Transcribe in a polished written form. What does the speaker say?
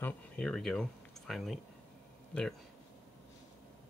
Oh, here we go. Finally. There.